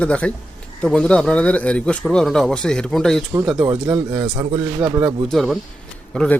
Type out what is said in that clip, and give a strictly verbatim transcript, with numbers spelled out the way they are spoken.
দেখাই। তো বন্ধুরা, আপনাদের রিকোয়েস্ট করবো, আপনারা অবশ্যই হেডফোনটা ইউজ করুন, তাতে অরিজিনাল সাউন্ড কোয়ালিটিটা আপনারা বুঝতে পারবেন, কারণ।